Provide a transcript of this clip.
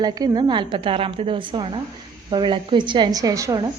വിളക്ക് ഇന്ന് 46-ാമത്തെ ദിവസമാണ്. അപ്പോൾ വിളക്ക് വെച്ച് അതിന് ശേഷമാണ്.